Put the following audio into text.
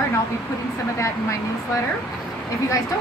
And I'll be putting some of that in my newsletter. If you guys don't